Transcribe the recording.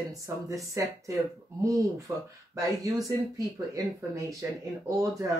Some deceptive move by using people information in order.